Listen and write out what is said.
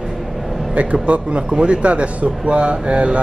Ecco, proprio una comodità. Adesso qua è la